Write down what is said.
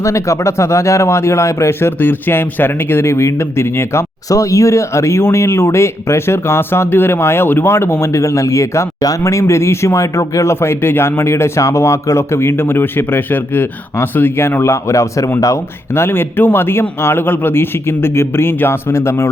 തന്നെ കപട സദാചാരവാദികളായ പ്രേക്ഷകർ തീർച്ചയായും ശരണ്യക്കെതിരെ വീണ്ടും തിരിഞ്ഞേക്കാം. സോ ഈ ഒരു റീയൂണിയനിലൂടെ പ്രേക്ഷകർക്ക് ആസ്വാദ്യകരമായ ഒരുപാട് മൊമെന്റുകൾ നൽകിയേക്കാം. ജാൻമണിയും രതീഷുമായിട്ടൊക്കെയുള്ള ഫൈറ്റ്, ജാൻമണിയുടെ ശാപവാക്കുകളൊക്കെ വീണ്ടും ഒരുപക്ഷെ പ്രേക്ഷകർക്ക് ആസ്വദിക്കാനുള്ള ഒരവസരമുണ്ടാവും. എന്നാലും ഏറ്റവും അധികം ആളുകൾ പ്രതീക്ഷിക്കുന്നത് ഗബ്രിയും ജാസ്മിനും തമ്മിലുള്ള